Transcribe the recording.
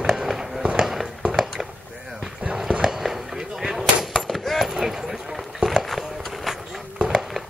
Damn.